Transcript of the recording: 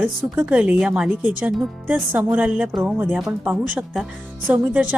सुख कळले या मालिकेच्या नुकत्याच समोर आलेल्या प्रोमोमध्ये आपण पाहू शकता, सौमित्राच्या.